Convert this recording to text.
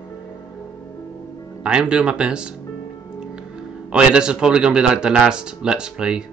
I am doing my best. Oh yeah, this is probably going to be like the last Let's Play.